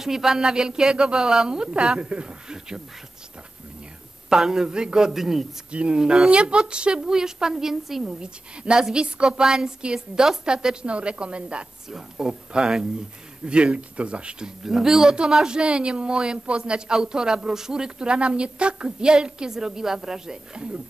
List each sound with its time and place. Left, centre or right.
0.0 s speech: centre
4.3 s speech: centre
5.7 s speech: right
14.6 s speech: centre